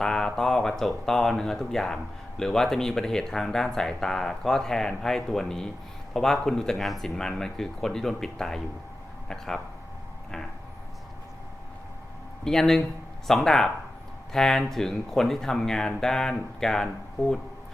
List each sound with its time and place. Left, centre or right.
0.0 s a man's voice: centre
12.5 s a man's voice: centre